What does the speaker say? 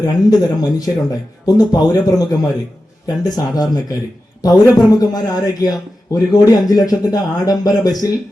രണ്ട് തരം മനുഷ്യരുണ്ടായി. ഒന്ന് പൗരപ്രമുഖന്മാര്, രണ്ട് സാധാരണക്കാര്. പൗരപ്രമുഖന്മാർ ആരൊക്കെയാ? 1 കോടി 5 ലക്ഷത്തിന്റെ ആഡംബര ബസ്സിൽ